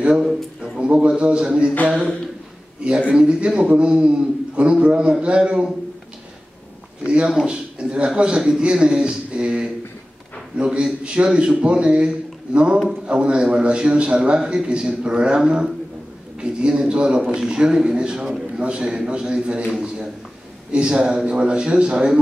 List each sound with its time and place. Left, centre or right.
0.0 s a man's voice: centre
3.1 s a man's voice: right
7.0 s a man's voice: right